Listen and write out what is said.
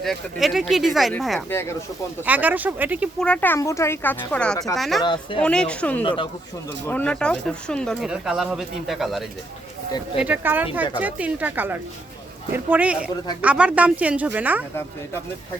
এটা কি ডিজাইন ভাইয়া? 1150। 1100। এটা কি পুরাটা এমব্রয়ডারি কাজ করা আছে, তাই না? অনেক সুন্দর। খুব সুন্দর, ওড়নাটাও খুব সুন্দর হবে। এটার কালার হবে তিনটা কালার, এই যে এটা কালার থাকছে তিনটা কালার। এরপরে আবার দাম চেঞ্জ হবে না? হ্যাঁ, এটা আপনার।